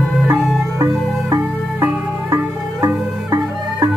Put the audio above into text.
(no speech)